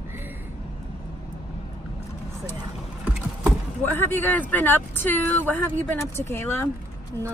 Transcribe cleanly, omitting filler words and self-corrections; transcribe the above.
So yeah. What have you guys been up to? What have you been up to, Kayla?